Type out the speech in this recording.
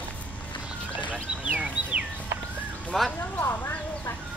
มอส ต้องหล่อมากลูกไป